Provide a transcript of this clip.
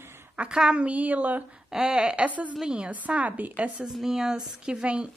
A Camila, essas linhas, sabe? Essas linhas que vem.